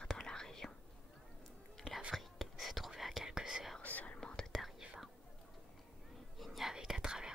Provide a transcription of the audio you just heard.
Dans la région. L'Afrique se trouvait à quelques heures seulement de Tarifa. Il n'y avait qu'à traverser.